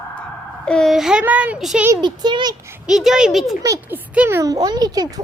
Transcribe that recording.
Hemen şeyi bitirmek, videoyu bitirmek istemiyorum. Onun için çok